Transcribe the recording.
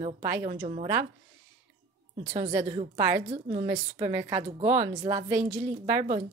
Meu pai, onde eu morava, em São José do Rio Pardo, no meu supermercado Gomes, lá vende barbante.